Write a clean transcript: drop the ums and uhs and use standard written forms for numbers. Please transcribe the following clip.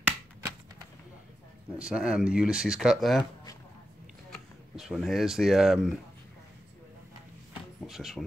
That's that, the Ulysses cut there. This one here's the, what's this one?